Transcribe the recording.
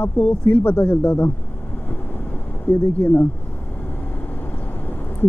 आपको वो फील पता चलता था। ये देखिए ना।